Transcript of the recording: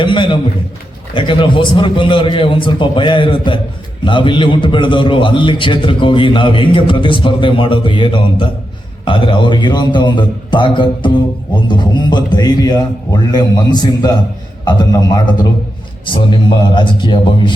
ಹೆಮ್ಮೆ ನಮಗೆ. ಯಾಕಂದ್ರೆ ಹೊಸಬರಿಗೆ ಬಂದವರಿಗೆ ಒಂದ್ ಸ್ವಲ್ಪ ಭಯ ಇರುತ್ತೆ, ನಾವಿಲ್ಲಿ ಹುಟ್ಟು ಬೆಳೆದವರು, ಅಲ್ಲಿ ಕ್ಷೇತ್ರಕ್ಕೆ ಹೋಗಿ ನಾವು ಹೆಂಗೆ ಪ್ರತಿಸ್ಪರ್ಧೆ ಮಾಡೋದು ಏನು ಅಂತ. ಆದ್ರೆ ಅವ್ರಿಗಿರುವಂತ ಒಂದು ತಾಕತ್ತು, ಒಂದು ಹುಂಬ ಧೈರ್ಯ, ಒಳ್ಳೆ ಮನಸ್ಸಿಂದ ಅದನ್ನ ಮಾಡಿದ್ರು. ಸೊ ನಿಮ್ಮ ರಾಜಕೀಯ ಭವಿಷ್ಯ.